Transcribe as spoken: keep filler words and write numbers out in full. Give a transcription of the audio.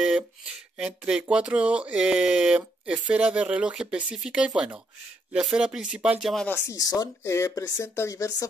Entre cuatro eh, esferas de reloj específicas y bueno, la esfera principal llamada Season eh, presenta diversas.